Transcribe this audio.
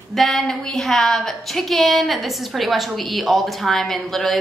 Then we have chicken. This is pretty much what we eat all the time, and literally